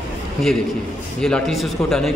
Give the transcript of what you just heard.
ये देखिए, ये लाठी से उसको हटाने।